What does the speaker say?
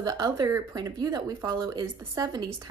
The other point of view that we follow is the 70s